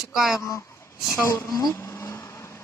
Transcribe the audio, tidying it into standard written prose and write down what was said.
Чекаємо шаурму.